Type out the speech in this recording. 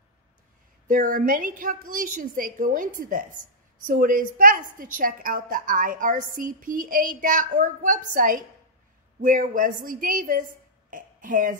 There are many calculations that go into this, so it is best to check out the ircpa.org website where Wesley Davis has